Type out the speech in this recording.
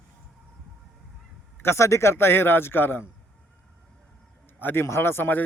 कशासाठी करता हे राजकारण? आधी मराठा समाजाचे.